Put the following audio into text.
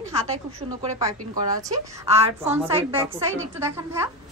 হাতায় খুব সুন্দর করে পাইপিং করা আছে। আর front side back side একটু দেখান ভাইয়া।